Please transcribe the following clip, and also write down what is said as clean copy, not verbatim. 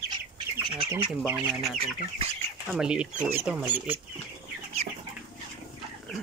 Natin, timbangan na natin to. Ah, maliit po ito, maliit.